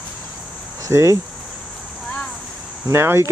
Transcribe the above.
See? Wow. Now he